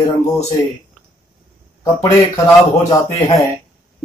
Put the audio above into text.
रंगों से कपड़े खराब हो जाते हैं।